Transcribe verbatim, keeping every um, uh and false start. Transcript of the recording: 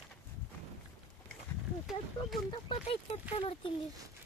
ಸ್ವಲ್ಪ ಮುಂದಕ್ಕೆ ಬರ್ತೈತೆ ಅಂತ ನೋಡ್ತೀನಿ.